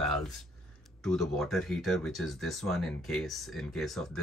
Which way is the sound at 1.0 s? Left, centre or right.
Centre.